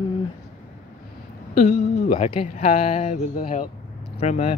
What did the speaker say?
Ooh, I get high with the help from my